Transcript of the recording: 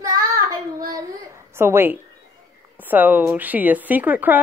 No, I wasn't. So wait. So she a secret crush?